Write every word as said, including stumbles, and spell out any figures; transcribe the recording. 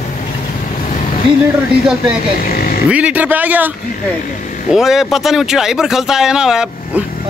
बीस litre diesel पे गया। बीस लीटर पै गया। जी, पै गया। हूँ ये पता नहीं चढ़ाई पर खलता है ना।